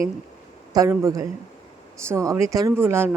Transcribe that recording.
தழும்புகள். ஸோ அவருடைய தழும்புகளால்.